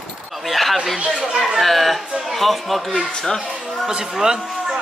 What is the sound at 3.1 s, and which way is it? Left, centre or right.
Speech, centre.